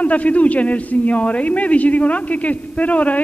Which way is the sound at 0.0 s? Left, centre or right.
Left.